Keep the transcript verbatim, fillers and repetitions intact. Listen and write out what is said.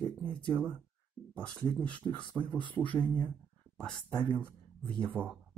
Последнее дело, последний штрих своего служения поставил в его.